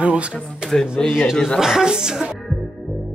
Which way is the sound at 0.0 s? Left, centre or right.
Right.